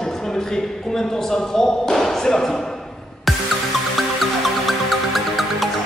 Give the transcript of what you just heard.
Je vais chronométrer combien de temps ça me prend. C'est parti.